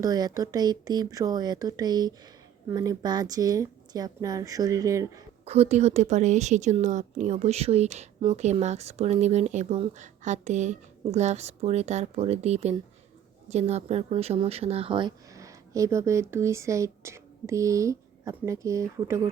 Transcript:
এতটাই তীব্র, এতটাই বাজে যে আপনার শরীরের ক্ষতি হতে পারে। সেই জন্য আপনি অবশ্যই মুখে মাস্ক পরে নেবেন এবং হাতে গ্লাভস পরে তারপরে দিবেন, যেন আপনার কোনো সমস্যা না হয়। এইভাবে দুই সাইড দিয়েই আপনাকে ফুটো।